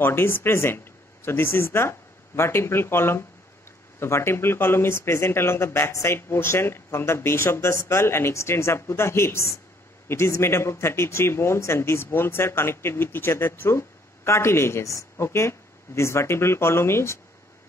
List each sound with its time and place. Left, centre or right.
0.0 s a man's voice: left